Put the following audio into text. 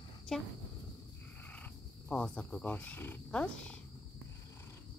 ちゃん。高速ゴシゴシ。